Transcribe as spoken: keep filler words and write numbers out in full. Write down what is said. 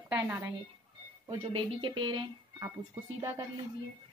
ना रहे। और जो बेबी के पैर हैं आप उसको सीधा कर लीजिए।